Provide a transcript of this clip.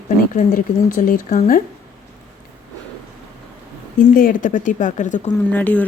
விற்பனைக்கு வந்திருக்குதுன்னு சொல்லியிருக்காங்க. இந்த இடத்த பற்றி பார்க்குறதுக்கு முன்னாடி ஒரு